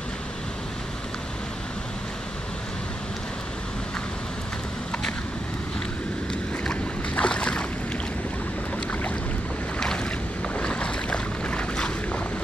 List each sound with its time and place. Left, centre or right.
7.2 s boat: left
10.6 s boat: left